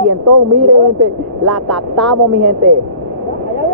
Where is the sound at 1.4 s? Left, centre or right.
Centre.